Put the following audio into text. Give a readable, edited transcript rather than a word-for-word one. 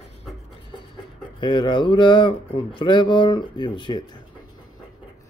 Herradura, un trébol y un 7.